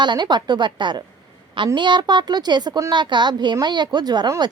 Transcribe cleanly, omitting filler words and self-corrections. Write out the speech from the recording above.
పట్టుబట్టారు. అన్ని ఏర్పాట్లు చేసుకున్నాక భీమయ్యకు జ్వరం.